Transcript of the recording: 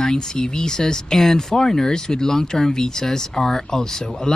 9C visas and foreigners with long-term visas are also allowed.